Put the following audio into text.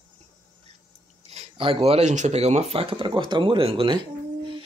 Agora a gente vai pegar uma faca para cortar o morango, né?